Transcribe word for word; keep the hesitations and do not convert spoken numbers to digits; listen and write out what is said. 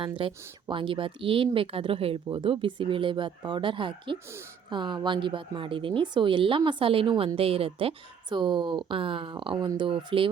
ಅಂದರೆ ವಾಂಗಿಬಾತ್ ಏನು ಬೇಕಾದರೂ ಹೇಳ್ಬೋದು. ಬಿಸಿಬೇಳೆಬಾತ್ ಪೌಡರ್ ಹಾಕಿ ವಾಂಗಿಬಾತ್ ಮಾಡಿದ್ದೀನಿ. ಸೊ ಎಲ್ಲ ಮಸಾಲೆನೂ ಒಂದೇ ಇರುತ್ತೆ. ಸೊ ಒಂದು ಫ್ಲೇವರ್.